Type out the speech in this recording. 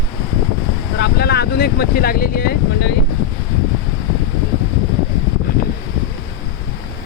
तर आपल्याला अजून एक मच्छी लागलेली आहे मंडळी.